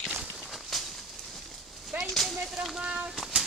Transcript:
20 metros más.